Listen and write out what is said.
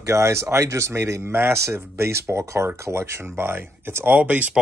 Guys, I just made a massive baseball card collection buy. It's all baseball.